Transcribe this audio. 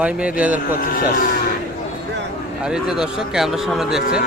9 মে 2025 আজ। আর এই যে দর্শক ক্যামেরার সামনে দেখছেন।